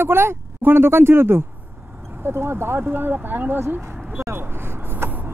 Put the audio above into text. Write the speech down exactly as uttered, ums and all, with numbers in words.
ওখানে ওখানে দোকান ছিল তো। তোমার দাঁড়া আমি আছি।